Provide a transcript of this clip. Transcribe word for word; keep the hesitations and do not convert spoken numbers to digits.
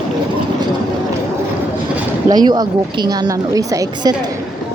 Layo ag walkinganan uy sa exit.